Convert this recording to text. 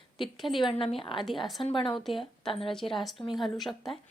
तितक्या दिव्यांना मी आधी आसन बनवते. तांदळाची रास तुम्ही घालू शकताय.